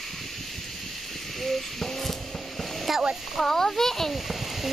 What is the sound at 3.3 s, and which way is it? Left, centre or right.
Speech, centre.